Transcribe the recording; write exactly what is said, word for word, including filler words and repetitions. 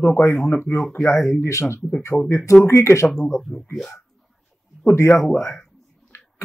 का इन्होंने प्रयोग किया है, हिंदी, संस्कृत छोड़ दिए, तुर्की के शब्दों का प्रयोग किया है, वो दिया हुआ है।